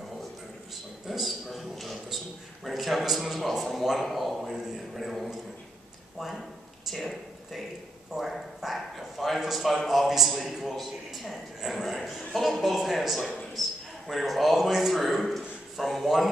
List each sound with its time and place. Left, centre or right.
1.0 s a sound: centre
2.6 s a man's voice: centre
6.9 s a man's voice: centre